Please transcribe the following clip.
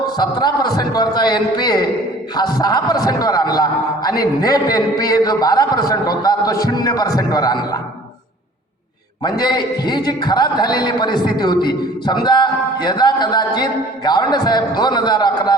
17%वरचा NPA हा 6%वर आणला आणि नेट NPA जो 12% होता तो 0%वर आणला. म्हणजे ही जी खराब झालेली परिस्थिती होती, समजा यदा कदाचित गावंडे साहेब 2011.